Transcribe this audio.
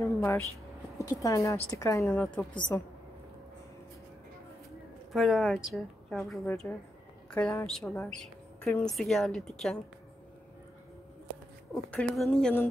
Var. İki tane açtı kaynana topuzum. Para ağacı yavruları, kalançolar, kırmızı yerli diken. O kırılanın yanında.